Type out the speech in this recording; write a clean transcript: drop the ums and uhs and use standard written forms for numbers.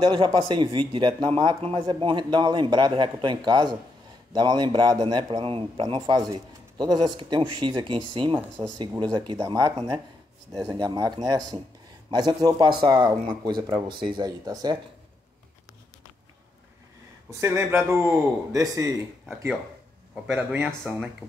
Eu já passei em vídeo direto na máquina, mas é bom a gente dar uma lembrada, já que eu tô em casa, dar uma lembrada, né, para não fazer. Todas as que tem um X aqui em cima, essas figuras aqui da máquina, né? Esse desenho da máquina é assim. Mas antes eu vou passar uma coisa para vocês aí, tá certo? Você lembra desse aqui, ó, operador em ação, né? Que eu